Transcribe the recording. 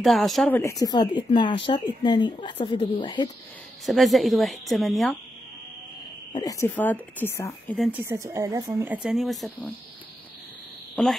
11 والاحتفاظ 12، 2 واحتفظ بواحد، 7 زائد 1 8 والاحتفاظ 9. إذا 9270.